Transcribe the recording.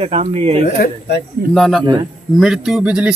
काम भी यही। ना ना, मृत्यु बिजली।